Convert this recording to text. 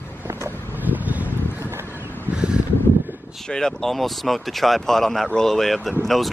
Straight up almost smoked the tripod on that rollaway of the nose